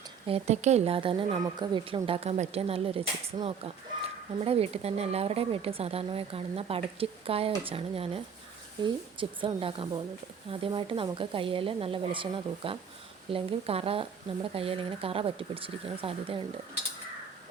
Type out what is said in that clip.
ഏത്തയ്ക്ക ഇല്ലാതെ തന്നെ നമുക്ക് വീട്ടിലുണ്ടാക്കാൻ പറ്റിയ നല്ലൊരു ചിപ്സ് നോക്കാം. നമ്മുടെ വീട്ടിൽ തന്നെ എല്ലാവരുടെയും വീട്ടിൽ സാധാരണയായി കാണുന്ന പടറ്റിക്കായ വെച്ചാണ് ഞാൻ ഈ ചിപ്സ് ഉണ്ടാക്കാൻ പോകുന്നത്. ആദ്യമായിട്ട് നമുക്ക് കയ്യിൽ നല്ല വെളിച്ചെണ്ണ തൂക്കാം. അല്ലെങ്കിൽ കറ നമ്മുടെ കയ്യിൽ ഇങ്ങനെ കറ പറ്റി പിടിച്ചിരിക്കാൻ സാധ്യതയുണ്ട്.